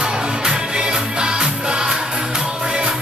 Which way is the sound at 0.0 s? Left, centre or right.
Centre.